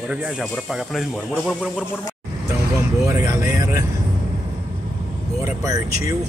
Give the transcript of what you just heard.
Bora viajar, bora pagar pra nós ir embora. Bora, bora, bora, bora, bora. Então vambora, galera. Bora, partiu.